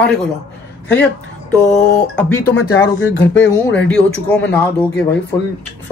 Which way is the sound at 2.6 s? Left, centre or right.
Left.